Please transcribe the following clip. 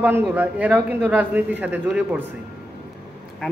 এরাও কিন্তু রাজনীতির সাথে জড়িয়ে পড়ছে।